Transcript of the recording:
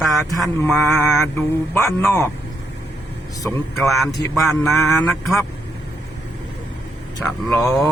าท่านมาดูบ้านนอก สงกรานต์ที่บ้านนานะครับ ฉลอ